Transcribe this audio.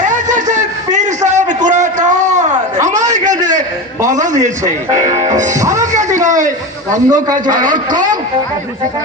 এসেছে পীর সাহেব কুড়াচাঁদ। আমার কাছে বাধা দিয়েছে। ভালো কাজে নয়, মন্দ কাজে। তার অর্থ?